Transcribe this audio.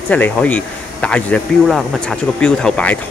即係你可以帶住隻錶啦，咁啊拆咗個錶頭擺。